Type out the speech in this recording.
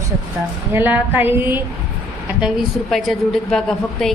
शकता. ह्याला काही आता 20 रुपयाच्या जुडीत बघा फक्त.